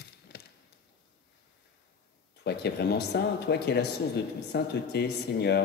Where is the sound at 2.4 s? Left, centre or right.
Left.